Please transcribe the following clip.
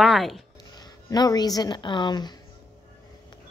Why? No reason.